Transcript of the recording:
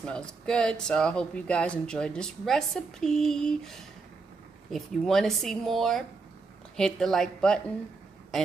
Smells good. So I hope you guys enjoyed this recipe. If you want to see more, hit the like button.